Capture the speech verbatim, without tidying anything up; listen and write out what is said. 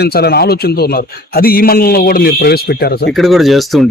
ఆలోచనతో ఉన్నారు. అది ఈ మండలంలో కూడా మీరు ప్రవేశపెట్టారా సార్? ఇక్కడ కూడా చేస్తూ.